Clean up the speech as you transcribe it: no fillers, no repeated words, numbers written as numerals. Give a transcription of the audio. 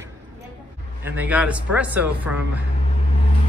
And they got espresso from